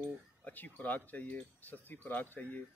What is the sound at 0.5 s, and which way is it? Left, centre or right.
Speech, left.